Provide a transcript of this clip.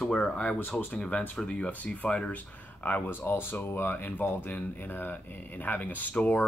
To where I was hosting events for the UFC fighters. I was also involved in having a store.